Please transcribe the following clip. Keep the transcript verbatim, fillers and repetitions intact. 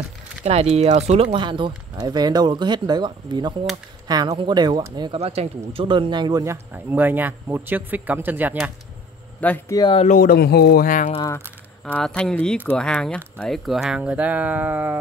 Cái này thì số lượng có hạn thôi. Đấy, về đến đâu là cứ hết đấy các bạn, vì nó không có hàng, nó không có đều ạ, nên các bác tranh thủ chốt đơn nhanh luôn nhá. Đấy, mười ngàn một chiếc phích cắm chân dẹt nha. Đây, cái lô đồng hồ hàng à, à, thanh lý cửa hàng nhá. Đấy, cửa hàng người ta.